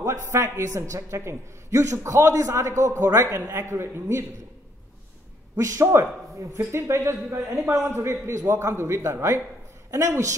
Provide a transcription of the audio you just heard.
What fact isn't checking? You should call this article correct and accurate immediately. We show it in 15 pages. You guys, anybody want to read, please welcome to read that, right? And then we show.